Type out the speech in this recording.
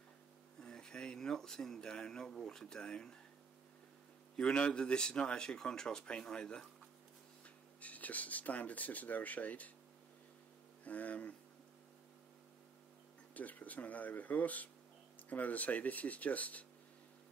Okay, not thinned down, not watered down. You will note that this is not actually a contrast paint either. This is just a standard Citadel shade. Just put some of that over the horse. And as I say, this is just